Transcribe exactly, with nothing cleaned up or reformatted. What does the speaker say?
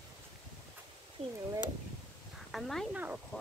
He's lit. I might not record.